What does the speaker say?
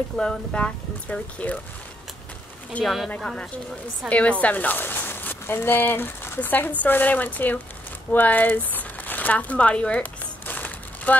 Glow in the back, and it's really cute. And Gianna and I got matching ones. It was $7. And then the second store that I went to was Bath & Body Works. But